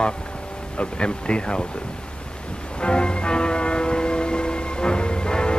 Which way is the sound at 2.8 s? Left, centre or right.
Left.